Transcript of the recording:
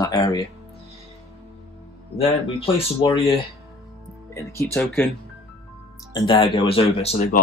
That area. Then we place a warrior in the keep token, and their go is over. So they've got